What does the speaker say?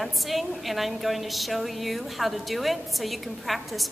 Dancing, and I'm going to show you how to do it so you can practice.